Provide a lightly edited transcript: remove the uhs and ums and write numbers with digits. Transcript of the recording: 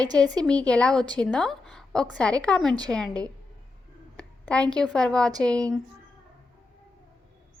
చేసి మీకు ఎలా వచ్చిందో ఒకసారి కామెంట్ చేయండి. Thank you for watching.